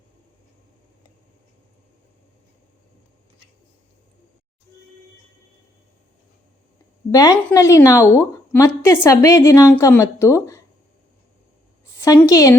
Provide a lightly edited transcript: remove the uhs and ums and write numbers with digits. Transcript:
ಬ್ಯಾಂಕ್ನಲ್ಲಿ ನಾವು ಮತ್ತೆ ಸಭೆಯ ದಿನಾಂಕ ಮತ್ತು ಸಂಖ್ಯೆಯನ್ನು.